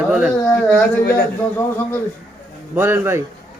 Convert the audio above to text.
বলেন। জনসংখ্যা বেশি। বলেন ভাই।